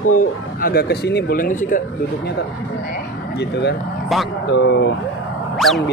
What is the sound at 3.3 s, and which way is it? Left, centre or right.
Speech, left.